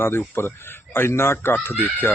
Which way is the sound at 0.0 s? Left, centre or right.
Left.